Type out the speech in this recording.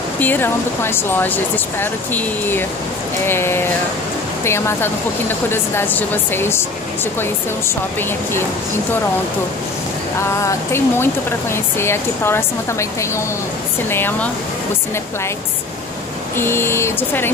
Pirando com as lojas. Espero que tenha matado um pouquinho da curiosidade de vocês de conhecer um shopping aqui em Toronto. Tem muito para conhecer. Aqui próximo também tem um cinema, o Cineplex. E diferente